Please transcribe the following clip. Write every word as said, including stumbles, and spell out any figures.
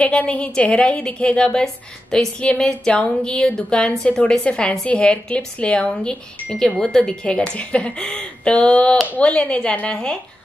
नहीं, चेहरा ही दिखेगा बस। तो इसलिए मैं जाऊंगी दुकान से थोड़े से fancy hair clips ले आऊंगी, क्योंकि वो तो दिखेगा चेहरा, तो वो लेने जाना है।